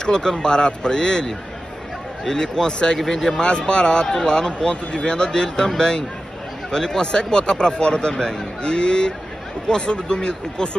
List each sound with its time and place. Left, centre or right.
0.0 s a man's voice: left
3.0 s a man's voice: centre
3.3 s a man's voice: left